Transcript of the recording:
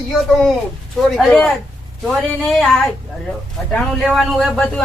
ગયો તો હું ચોરી અરે કરવા. ચોરી નહીં, આ અટાણું લેવાનું હોય બધું.